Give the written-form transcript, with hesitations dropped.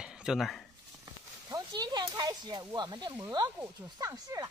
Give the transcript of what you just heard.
就那儿。从今天开始，我们的蘑菇就上市了。